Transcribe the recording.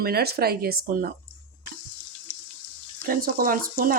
Minutes fry చేసుకుందాం. Friends, ఒక 1 spoon.